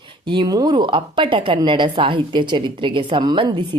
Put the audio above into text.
ಈ ಮೂರು ಅಪ್ಪಟ ಕನ್ನಡ ಸಾಹಿತ್ಯ ಚರಿತ್ರೆಗೆ ಸಂಬಂಧಿಸಿದ.